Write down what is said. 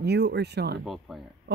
You or Sean? We're both playing it.